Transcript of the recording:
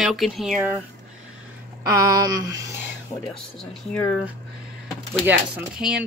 Milk in here. What else is in here? We got some canned